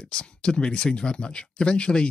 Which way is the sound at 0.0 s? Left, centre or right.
Left.